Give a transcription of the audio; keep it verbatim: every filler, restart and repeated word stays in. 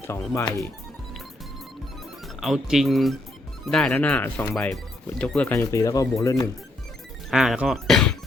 สองใบ เอาจริงได้แล้วนะสองใบ ยกเลิกการโจมตีแล้วก็บวกเลือดหนึ่ง อ่า แล้วก็